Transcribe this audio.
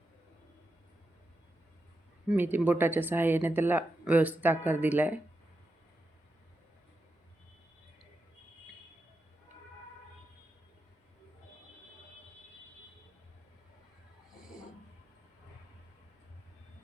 मी ते बोटाच्या सहाय्याने त्याला व्यवस्थित आकार दिला आहे.